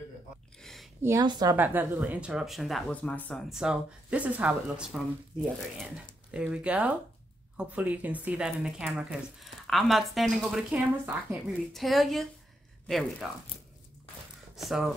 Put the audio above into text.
Yeah, I'm sorry about that little interruption. That was my son. So this is how it looks from the other end. There we go. Hopefully you can see that in the camera because I'm not standing over the camera, so I can't really tell you. There we go. So